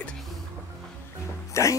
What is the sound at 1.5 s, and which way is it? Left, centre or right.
Speech, left.